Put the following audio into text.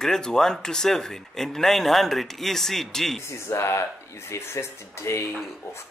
Grades 1 to 7 and 900 ECD. This is the first day of